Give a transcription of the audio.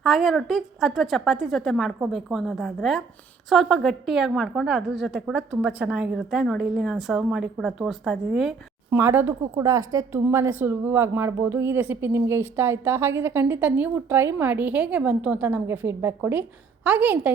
ಹಾಗೆ ರೊಟ್ಟಿ ಅಥವಾ ಚಪಾತಿ ಜೊತೆ ಮಾಡ್ಕೋಬೇಕು ಅನ್ನೋದಾದರೆ ಸ್ವಲ್ಪ ಗಟ್ಟಿಯಾಗಿ ಮಾಡಿಕೊಂಡ್ರೆ ಅದ್ರ ಜೊತೆ ಕೂಡ ತುಂಬ ಚೆನ್ನಾಗಿರುತ್ತೆ. ನೋಡಿ, ಇಲ್ಲಿ ನಾನು ಸರ್ವ್ ಮಾಡಿ ಕೂಡ ತೋರಿಸ್ತಾ ಇದ್ದೀನಿ. ಮಾಡೋದಕ್ಕೂ ಕೂಡ ಅಷ್ಟೇ ತುಂಬಾ ಸುಲಭವಾಗಿ ಮಾಡ್ಬೋದು. ಈ ರೆಸಿಪಿ ನಿಮಗೆ ಇಷ್ಟ ಆಯಿತಾ? ಹಾಗಿದ್ರೆ ಖಂಡಿತ ನೀವು ಟ್ರೈ ಮಾಡಿ ಹೇಗೆ ಬಂತು ಅಂತ ನಮಗೆ ಫೀಡ್ಬ್ಯಾಕ್ ಕೊಡಿ. ಹಾಗೆ ಇಂಥ.